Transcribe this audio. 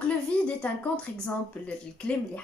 Le vide est un contre-exemple. الكلام اللي.